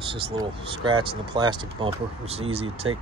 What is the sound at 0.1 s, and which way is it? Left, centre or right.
Speech, centre.